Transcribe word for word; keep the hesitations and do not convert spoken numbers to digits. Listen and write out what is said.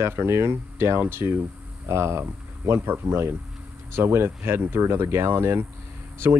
Afternoon down to um, one part per million. So I went ahead and threw another gallon in. So when